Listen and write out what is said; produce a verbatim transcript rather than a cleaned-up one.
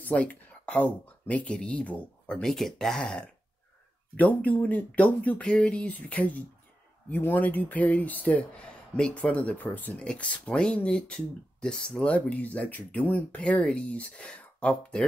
Like, oh, make it evil or make it bad. Don't do it. Don't do parodies because you want to do parodies to make fun of the person. Explain it to the celebrities that you're doing parodies of their